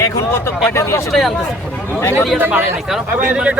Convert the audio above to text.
এখন কত কয়টা নিয়ে 10টাই আনতেছে, পুডিং এর ইয়েটা বাড়ায় নাই, কারণ পুডিং।